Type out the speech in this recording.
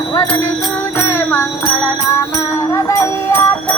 वदनी तुझे मंगळ नाम. हृदयात.